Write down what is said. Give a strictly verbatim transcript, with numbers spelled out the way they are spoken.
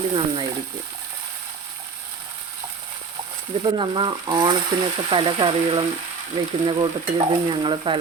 നന്നായിരിക്കും. ഇതിപ്പോൾ നമ്മൾ ഓണത്തിനൊക്കെ പല കറികളും വയ്ക്കുന്ന കൂട്ടത്തിൽ ഇത് ഞങ്ങൾ പല.